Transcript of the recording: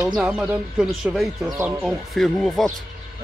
Na, maar dan kunnen ze weten van ongeveer hoe of wat.